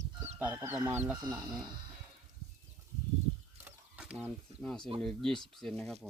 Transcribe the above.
ตัดก็ประมาณลักษณะนี้ ประมาณ15เซนหรือ20เซนนะครับผม